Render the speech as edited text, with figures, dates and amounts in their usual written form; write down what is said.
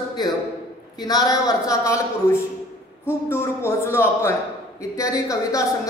सत्य, किनाऱ्यावरचा कालपुरुष, खूप दूर पोहोचलो आपण इत्यादी कविता संग्रह.